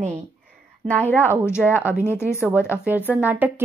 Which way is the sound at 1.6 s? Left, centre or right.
Right.